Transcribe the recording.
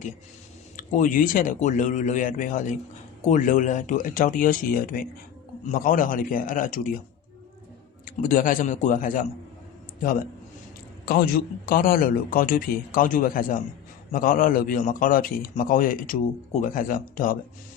ကိုရွေးချယ်တဲ့ကိုလှုပ်လို့လှုပ်ရအတွင်းဟာလေကိုလှုပ်လဲသူအကြောက်တရားရှိရအတွင်းမကောင်းတဲ့ဟာလေးဖြစ်အဲ့ဒါအကျိုးတရားဘယ်သူခိုင်းစမကိုကခိုင်းစမှာတော့ပဲကောင်းကျိုးကောင်းတော့လို့လို့ကောင်းကျိုးဖြစ်ကောင်းကျိုးပဲခိုင်းစမှာမကောင်းတော့လို့ပြီးတော့မကောင်းတော့ဖြစ်မကောင်းရဲ့အကျိုးကိုပဲခိုင်းစတော့ပဲ။